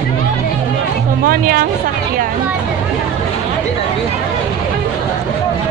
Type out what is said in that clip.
So, mo niya ang sakyan.